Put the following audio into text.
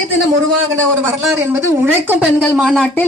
தினம் உருவாகின ஒரு வரலாறு என்பது உழைக்கும் பெண்கள் மாநாட்டில்.